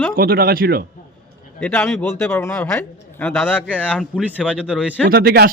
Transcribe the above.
কত টাকা ছিল? এটা আমি বলতে পারবো না ভাই। দাদাকে এখন পুলিশ হেফাজতে রয়েছে। কোথা থেকে?